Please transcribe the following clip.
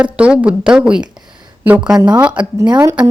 तो बुद्ध होईल. लोकांना अज्ञान.